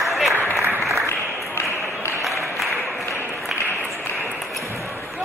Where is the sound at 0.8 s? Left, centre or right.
Right.